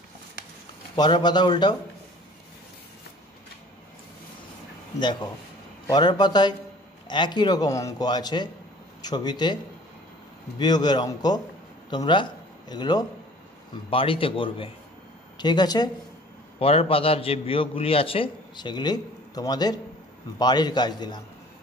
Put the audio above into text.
পরের পাতা উল্টাও, দেখো পরের পাতায় একই রকম অঙ্ক আছে, ছবিতে বিয়োগের অঙ্ক, তোমরা এগুলো বাড়িতে করবে, ঠিক আছে? পরের পাতার যে বিয়োগগুলি আছে সেগুলি তোমাদের বাড়ির কাজ দিলাম।